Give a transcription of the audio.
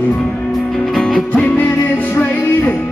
But 10 minutes later.